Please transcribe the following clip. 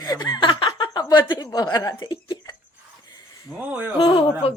બધે બહાર થઈ ગયા. નો. ઓ.